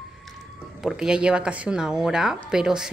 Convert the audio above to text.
Porque ya lleva casi una hora, pero